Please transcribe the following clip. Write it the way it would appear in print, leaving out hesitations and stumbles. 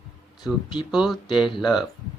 to people they love.